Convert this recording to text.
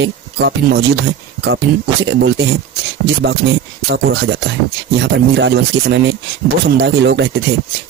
Coffin मौजूद है। Coffin उसे बोलते हैं जिस बॉक्स में शव को रखा जाता है। यहाँ पर मिंग राजवंश के समय में बौद्ध समुदाय के लोग रहते थे।